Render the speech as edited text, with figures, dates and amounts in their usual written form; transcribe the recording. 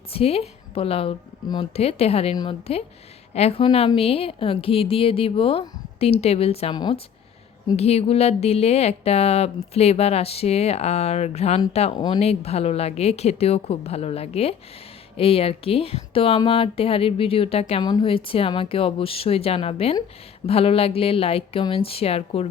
পোলাওর মধ্যে, তেহারির মধ্যে। এখন আমি ঘি দিয়ে দিব 3 টেবিল চামচ। ঘিগুলা দিলে একটা ফ্লেভার আসে আর ঘ্রাণটা অনেক ভালো লাগে, খেতেও খুব ভালো লাগে, এই আর কি। তো আমার তেহারির ভিডিওটা কেমন হয়েছে আমাকে অবশ্যই জানাবেন। ভালো লাগলে like, comment, share করবেন।